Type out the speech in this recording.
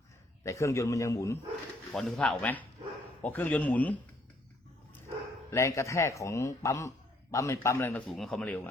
แต่เครื่องยนต์มันยังหมุนพอนึกภาพออกไหม พอเครื่องยนต์หมุน แรงกระแทกของปั๊มปั๊มเป็นปั๊มแรงดันสูงเขามาเร็ว